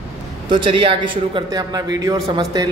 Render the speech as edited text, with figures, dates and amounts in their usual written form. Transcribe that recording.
तो चलिए आगे शुरू करते हैं अपना वीडियो और समझते हैं।